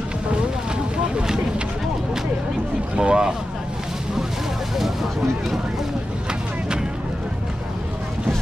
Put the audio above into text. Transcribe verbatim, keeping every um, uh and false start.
无啊。